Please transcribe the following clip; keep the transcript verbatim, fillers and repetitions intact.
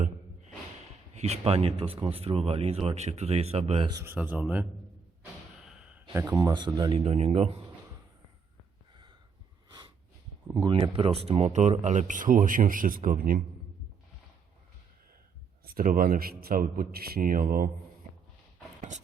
Hiszpanie to skonstruowali. Zobaczcie, tutaj jest A B S wsadzony. Jaką masę dali do niego. Ogólnie prosty motor, ale psuło się wszystko w nim. Sterowany cały podciśnieniowo.